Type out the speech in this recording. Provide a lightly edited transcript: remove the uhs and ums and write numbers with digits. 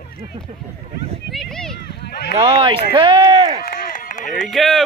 Nice pass! There you go.